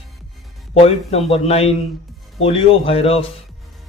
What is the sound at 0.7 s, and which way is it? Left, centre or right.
A man's voice, left.